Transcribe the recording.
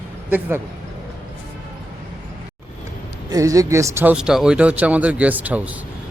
দেখতে থাকুন। এই যে গেস্ট হাউসটা, ওইটা হচ্ছে আমাদের গেস্ট হাউস।